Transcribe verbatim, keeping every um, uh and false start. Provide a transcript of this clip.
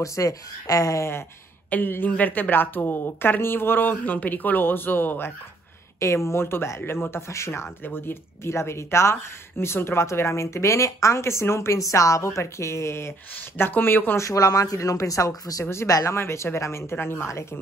Forse è, è l'invertebrato carnivoro, non pericoloso, ecco. È molto bello, è molto affascinante, devo dirvi la verità, mi sono trovato veramente bene, anche se non pensavo, perché da come io conoscevo la mantide non pensavo che fosse così bella, ma invece è veramente un animale che mi